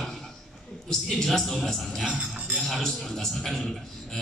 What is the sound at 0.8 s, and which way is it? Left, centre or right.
A man's voice, centre.